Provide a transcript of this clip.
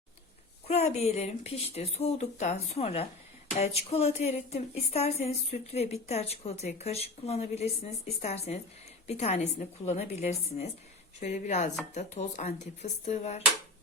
Kurabiyelerim pişti. Soğuduktan sonra çikolata erittim. İsterseniz sütlü ve bitter çikolatayı karışık kullanabilirsiniz. İsterseniz bir tanesini kullanabilirsiniz. Şöyle birazcık da toz antep fıstığı var.